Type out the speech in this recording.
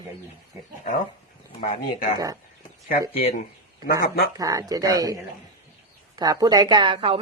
เดี๋ยวอยู่เจ็ด เอาบาทนี้ก็ จ้ะ ชัดเจนนะครับเนาะ ค่ะ จะได้ ค่ะ ผู้ใดก็เข้า